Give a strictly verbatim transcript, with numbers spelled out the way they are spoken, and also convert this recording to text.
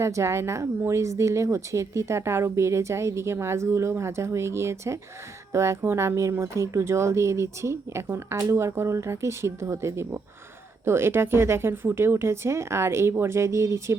যায় না, মরিচ দিলে হচ্ছে তিতাটা আরও বেড়ে যায়। এদিকে মাছগুলো ভাজা হয়ে গিয়েছে। তো এখন আমি এর মধ্যে একটু জল দিয়ে দিচ্ছি। এখন আলু আর করলটাকে সিদ্ধ হতে দিব। তো এটাকে দেখেন ফুটে উঠেছে। আর এই পর্যায়ে দিয়ে দিচ্ছি।